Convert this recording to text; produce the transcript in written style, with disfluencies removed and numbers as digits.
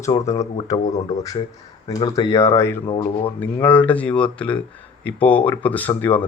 ഓർത്ത് നിങ്ങൾക്ക് കുറ്റബോധമുണ്ട്. പക്ഷേ നിങ്ങൾ തയ്യാറായിരുന്നോളുവോ? നിങ്ങളുടെ ജീവിതത്തിൽ ഇപ്പോൾ ഒരു പ്രതിസന്ധി വന്നിട്ടുണ്ട്.